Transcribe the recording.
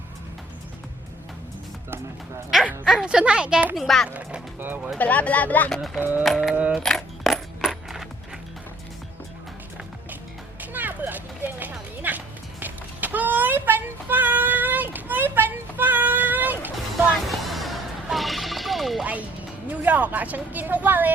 อ่ะ ฉันให้แก 1 บาท ไปละ ไปละ ไปละ นะครับ น่าเบื่อจริงๆเลยแถวนี้น่ะ เฮ้ย เฟรนช์ฟราย เฮ้ย เฟรนช์ฟราย ตอนฉันอยู่ไอ้นิวยอร์กอะ ฉันกินทุกวันเลย